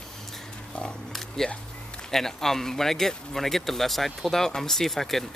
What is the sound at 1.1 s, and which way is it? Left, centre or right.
Speech, centre.